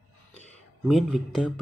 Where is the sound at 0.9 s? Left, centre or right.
Centre.